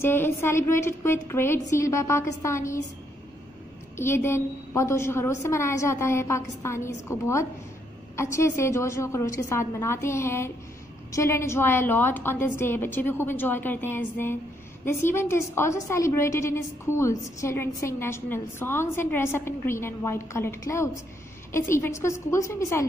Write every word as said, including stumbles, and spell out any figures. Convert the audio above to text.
Day is celebrated with great zeal by Pakistanis. ये दिन बहुत जोश खरोश से मनाया जाता है। पाकिस्तानी इसको बहुत अच्छे से जोश व खरोश के साथ मनाते हैं। Children enjoy a lot on this day. बच्चे भी खूब इंजॉय करते हैं इस दिन। This event is also celebrated in schools. Children sing national songs and dress up in green and white colored clothes. इस इवेंट्स को स्कूल्स में भी।